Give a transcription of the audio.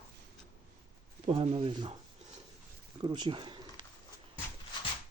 Погано видно. Коротше.